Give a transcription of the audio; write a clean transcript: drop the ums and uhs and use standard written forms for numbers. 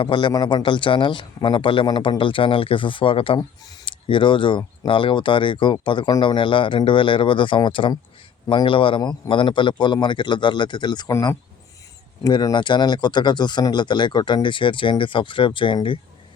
పల్లె మన పంటల ఛానల్, మన పల్లె మన పంటల ఛానల్కి సుస్వాగతం. ఈరోజు 4వ తారీఖు 11వ నెల 2025 సంవత్సరం మంగళవారము. మదనపల్లె పూల మార్కెట్ల ధరలు అయితే తెలుసుకున్నాం. మీరు నా ఛానల్ని కొత్తగా చూస్తున్నట్లయితే లైక్ కొట్టండి, షేర్ చేయండి, సబ్స్క్రైబ్ చేయండి.